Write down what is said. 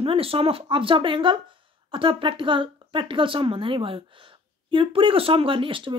भने sum of observe angle अथवा practical सम भन्दा नै भयो। यो पुरैको सम गर्ने यस्तो।